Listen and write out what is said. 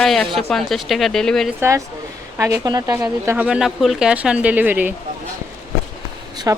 150 টাকা delivery charge, আগে কোনো টাকা দিতে হবে না, full cash on delivery. সব।